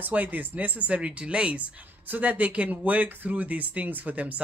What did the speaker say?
That's why there's necessary delays, so that they can work through these things for themselves.